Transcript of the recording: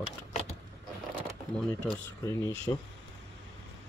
Monitor screen issue.